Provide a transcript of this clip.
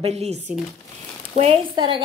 Bellissimi. Questa, ragazzi.